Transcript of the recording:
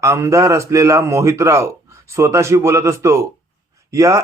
आमदार असलेला मोहितराव स्वतःशी बोलत असतो. या.